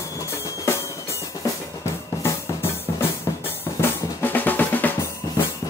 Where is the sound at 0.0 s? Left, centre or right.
Left.